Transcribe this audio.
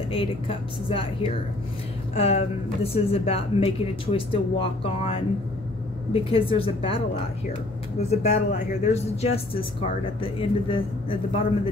The Eight of Cups is out here. This is about making a choice to walk on, because there's a battle out here. There's a battle out here. There's the Justice card at the end of the bottom of the